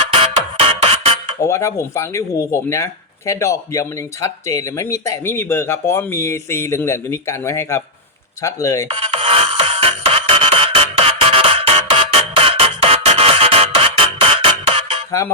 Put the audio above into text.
เพราะว่าถ้าผมฟังด้วยหูผมนะแค่ดอกเดียวมันยังชัดเจนเลยไม่มีแตะไม่มีเบอร์ครับ เพราะว่ามีซีเหลืองๆตัวนี้กันไว้ให้ครับ ชัดเลย ถ้ามา